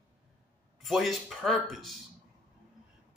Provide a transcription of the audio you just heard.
For his purpose.